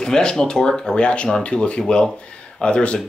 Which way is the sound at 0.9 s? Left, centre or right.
Left.